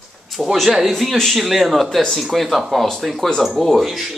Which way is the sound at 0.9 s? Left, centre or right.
Centre.